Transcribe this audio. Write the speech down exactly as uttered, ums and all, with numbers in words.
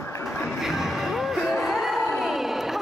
그 세레모니.